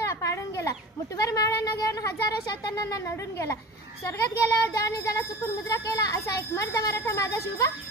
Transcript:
पाडून गेला. मुठभर मावळ्यांना घेऊन हजारो शैतानांना नडून गेला. स्वर्गात गेल्यावर देवाने ज्याला चुकून मुजरा केला, असा एक मर्द मराठा माझा शिवबा.